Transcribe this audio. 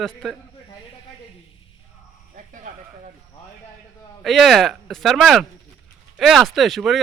আস্তে। ইয়ে সারমান, এ আস্তে সুপারি।